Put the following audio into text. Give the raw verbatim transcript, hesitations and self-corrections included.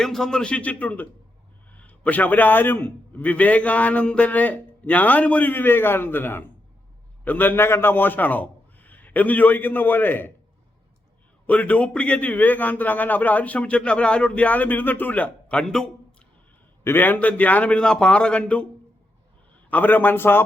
സന്ദർശിച്ചിട്ടുണ്ട്. പക്ഷെ അവരാരും വിവേകാനന്ദനെ ഞാനുമൊരു വിവേകാനന്ദനാണ് എന്ന് തന്നെ കണ്ട മോശമാണോ എന്ന് ചോദിക്കുന്ന പോലെ ഒരു ഡ്യൂപ്ലിക്കേറ്റ് വിവേകാനന്ദനാകാൻ അവരാരും ശ്രമിച്ചിട്ടില്ല. അവരാരും ധ്യാനം ഇരുന്നിട്ടുമില്ല. കണ്ടു, വിവേകാനന്ദൻ ധ്യാനമിരുന്ന ആ പാറ കണ്ടു. അവരുടെ മനസ്സാ.